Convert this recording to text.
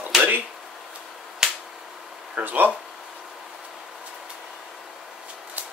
Liddy. Her as well.